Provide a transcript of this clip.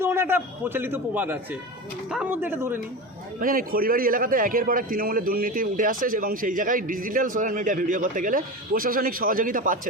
ধরনের একটা প্রচলিত প্রবাদ আছে, তার মধ্যে এটা ধরে নিই। ভাইজান, এই খড়িবাড়ি এলাকাতে একের পর এক তৃণমূলের দুর্নীতি উঠে আসছে এবং সেই জায়গায় digital social media video করতে গেলে প্রশাসনিক সহযোগিতা পাচ্ছে।